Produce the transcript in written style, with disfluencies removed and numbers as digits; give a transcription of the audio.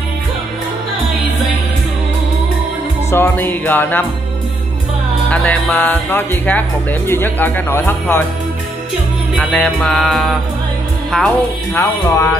Sony G5. Anh em nó chỉ khác một điểm duy nhất ở cái nội thất thôi. Anh em tháo loa.